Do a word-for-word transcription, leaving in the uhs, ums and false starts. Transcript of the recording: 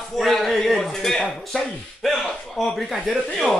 Ei, ei, ei, macho, isso aí. Vem, macho. Ó, brincadeira tem hora.